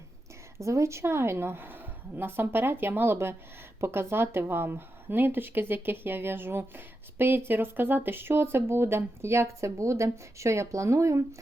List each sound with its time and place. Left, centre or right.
0.6 s speech: right